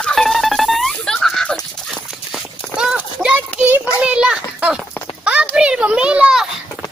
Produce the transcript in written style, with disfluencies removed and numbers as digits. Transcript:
Jaki pemela. April pemela.